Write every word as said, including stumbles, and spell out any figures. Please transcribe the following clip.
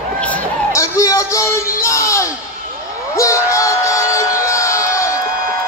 And we are going live! We are going live!